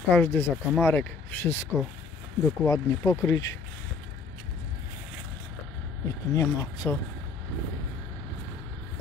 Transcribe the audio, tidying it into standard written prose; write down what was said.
Każdy zakamarek, wszystko dokładnie pokryć. I tu nie ma co.